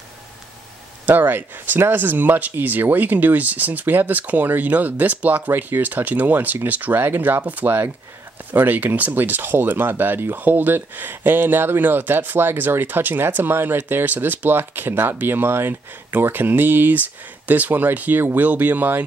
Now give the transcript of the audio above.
Alright, so now this is much easier. What you can do is, since we have this corner, you know that this block right here is touching the one, so you can just drag and drop a flag. Or no, you can simply just hold it, my bad. You hold it, and now that we know that that flag is already touching, that's a mine right there, so this block cannot be a mine, nor can these. This one right here will be a mine.